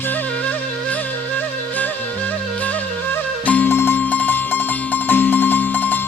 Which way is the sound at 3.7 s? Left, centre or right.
Left.